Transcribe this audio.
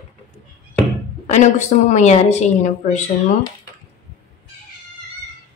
Ano gusto mong mangyari sa inyo ng person mo?